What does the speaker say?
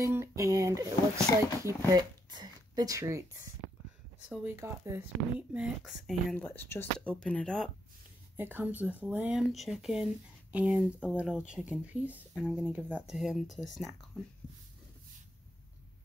And it looks like he picked the treats. So we got this meat mix, and let's just open it up. It comes with lamb, chicken, and a little chicken piece, and I'm going to give that to him to snack on.